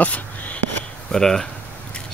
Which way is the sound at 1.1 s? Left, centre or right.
Centre.